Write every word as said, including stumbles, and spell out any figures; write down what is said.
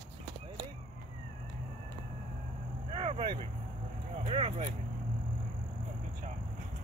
Baby. Yeah, baby. Yeah, baby. Good shot.